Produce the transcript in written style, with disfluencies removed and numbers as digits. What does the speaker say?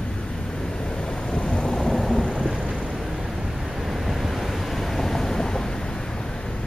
(no speech)